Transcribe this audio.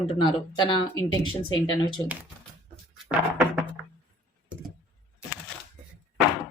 అనుకుంటున్నారు, తన ఇంటెన్షన్స్ ఏంటనేవి చూద్దాం.